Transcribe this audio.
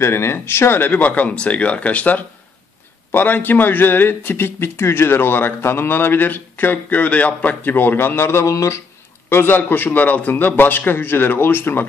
Şöyle bir bakalım sevgili arkadaşlar. Parenkima hücreleri tipik bitki hücreleri olarak tanımlanabilir. Kök, gövde, yaprak gibi organlarda bulunur. Özel koşullar altında başka hücreleri oluşturmak